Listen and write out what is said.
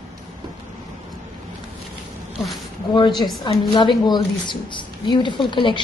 Oh, gorgeous. I'm loving all these suits. Beautiful collection.